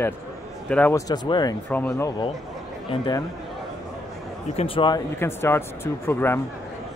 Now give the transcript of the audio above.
That I was just wearing from Lenovo, and then you can start to program.